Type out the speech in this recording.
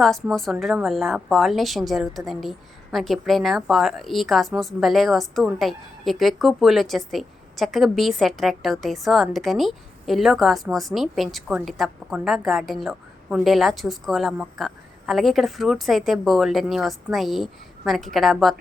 Cosmos ఉండడం వల్ల pollination జరుగుతుందండి. మనకి ఎప్పుడైనా ఈ కాస్మోస్ భలేగా వస్తూ ఉంటాయి, ఎక్కువ ఎక్కువ పూలు వచ్చేస్తాయి, చక్కగా బీస్ అట్రాక్ట్ అవుతాయి. సో అందుకని ఎల్లో కాస్మోస్ని పెంచుకోండి తప్పకుండా, గార్డెన్లో ఉండేలా చూసుకోవాలి ఆ మొక్క. అలాగే ఇక్కడ ఫ్రూట్స్ అయితే బోల్డ్ అన్నీ వస్తున్నాయి మనకి ఇక్కడ.